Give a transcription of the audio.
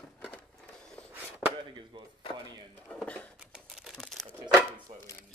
Which I think is both funny and artistically slightly.